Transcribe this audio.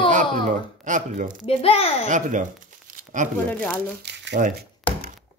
Aprilo, aprilo. Bebè. Aprilo. Aprilo. Quello giallo. Vai.